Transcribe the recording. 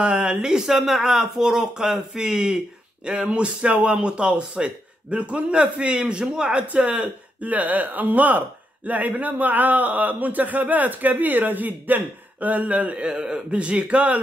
ليس مع فرق في مستوى متوسط، بل كنا في مجموعة النار، لعبنا مع منتخبات كبيرة جدا، بلجيكا.